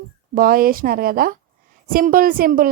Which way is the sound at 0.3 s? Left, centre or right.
Right.